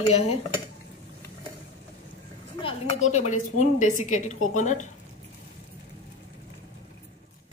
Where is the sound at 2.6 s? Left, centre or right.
Left.